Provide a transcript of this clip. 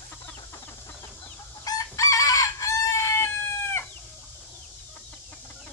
(no speech)